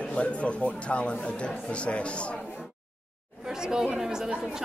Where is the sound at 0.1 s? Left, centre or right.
Left.